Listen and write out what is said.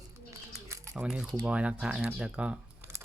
วันนี้ครูบอยรักพระนะครับ แล้วก็